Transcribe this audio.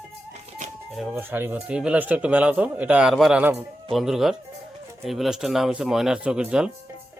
এরকম শাড়ি ভর্তি। এই ব্লাউজটা একটু মেলাও তো, এটা আরবার আনা বন্ধুর ঘর। এই ব্লাউজটার নাম হচ্ছে ময়নার চোখের জল।